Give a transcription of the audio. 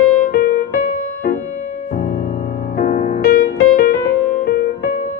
(no speech)